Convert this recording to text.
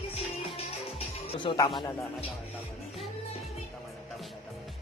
So tama na, tama na, tama na. Tama na, tama na, tama na.